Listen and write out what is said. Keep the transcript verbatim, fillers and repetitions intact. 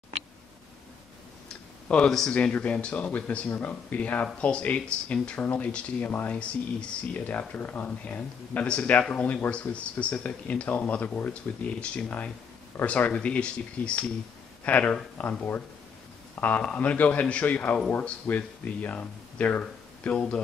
Hello, this is Andrew Van Til with Missing Remote. We have Pulse eight's internal H D M I C E C adapter on hand. Now this adapter only works with specific Intel motherboards with the H D M I, or sorry, with the H D P C header on board. Uh, I'm gonna go ahead and show you how it works with the, um, their build.